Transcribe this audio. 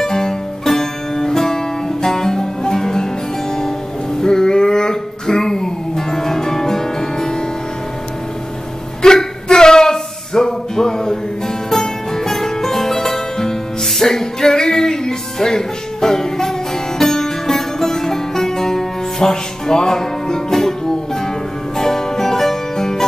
A cruz que traça o peito, sem carinho e sem respeito, faz parte da tua dor.